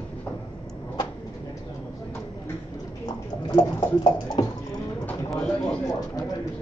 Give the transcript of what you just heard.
Next time I'll see you.